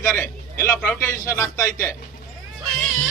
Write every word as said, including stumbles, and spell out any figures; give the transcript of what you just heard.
ಇದ್ದಾರೆ. ಎಲ್ಲ ಪ್ರೈವೇಟೈಸೇಷನ್ ಆಗ್ತಾ ಐತೆ.